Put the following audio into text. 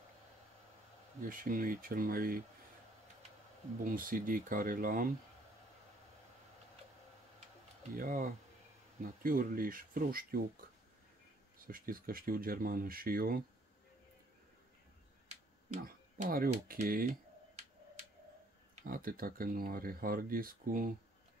Deși nu e cel mai bun CD care l-am. Ia, natürlich, Frühstück. Să știți că știu germană și eu. Na, pare ok. Atâta că nu are hard disk-ul.